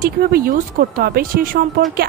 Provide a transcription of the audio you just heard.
কীভাবে ইউজ করতে হবে সে সম্পর্কে।